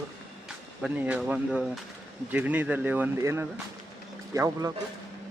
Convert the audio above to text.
ಬನ್ನಿ, ಒಂದು ಜಿಗಣಿದಲ್ಲಿ ಒಂದು ಏನದು, ಯಾವ ಬ್ಲಾಕು?